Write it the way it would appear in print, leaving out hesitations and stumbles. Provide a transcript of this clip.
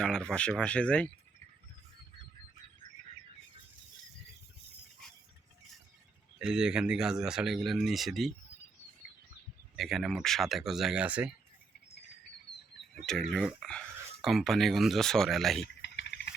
দাঁড়ার পাশে পাশে যাই। এই যে এখান থেকে গাছ গাছালি এগুলো নিচে দিই। এখানে মোট 7 একর জায়গা আছে। এটা হলো কোম্পানিগঞ্জ চর এলাহি।